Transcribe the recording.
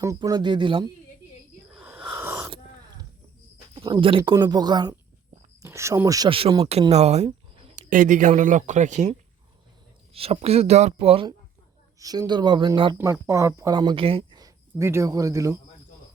সম্পূর্ণ দিয়ে দিলাম, যেন কোনো প্রকার সমস্যার সম্মুখীন না হয়। এইদিকে আমরা লক্ষ্য রাখি। সব কিছু দেওয়ার পর সুন্দরভাবে নাট মাট পাওয়ার পর আমাকে ভিডিও করে দিল।